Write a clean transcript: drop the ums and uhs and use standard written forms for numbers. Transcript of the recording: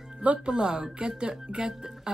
Look below, get